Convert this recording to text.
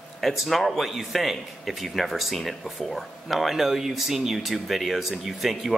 It's not what you think if you've never seen it before. Now, I know you've seen YouTube videos and you think you